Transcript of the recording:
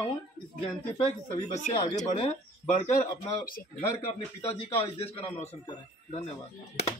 हूँ इस जयंती पे कि सभी बच्चे आगे बढ़ें, बढ़कर अपना घर का, अपने पिताजी का और इस देश का नाम रोशन करें। धन्यवाद।